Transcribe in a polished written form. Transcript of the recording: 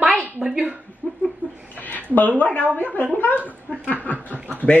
Bite, but you Bự quá đâu biết thưởng thức.